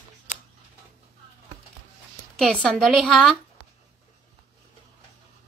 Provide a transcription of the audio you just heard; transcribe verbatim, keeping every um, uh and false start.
Okay, sandali ha.